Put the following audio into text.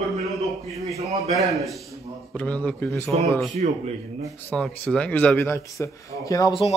1 million 900 ming so'mga beramiz. 1 million 900 ming so'm. Установка si yo'q lekin. Установка sidan o'zbekdan ikkisi. Keyin bu so'ng.